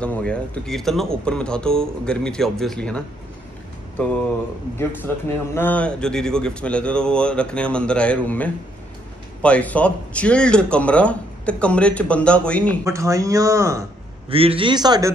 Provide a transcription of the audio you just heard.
हो गया। तो कीर्तन ना ऊपर में था तो गर्मी थी ऑब्वियसली, है ना। तो गिफ्ट्स रखने हम ना, जो दीदी को गिफ्ट्स मिले थे तो वो रखने हम अंदर आए रूम में। भाई साहब चिल्ड कमरा, ते कमरे च बंदा कोई नहीं। मिठाइयाँ वीर जी साडे।